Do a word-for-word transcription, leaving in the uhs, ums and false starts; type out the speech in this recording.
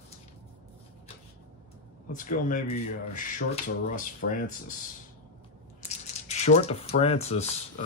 Let's go maybe uh, short to Russ Francis. Short to Francis.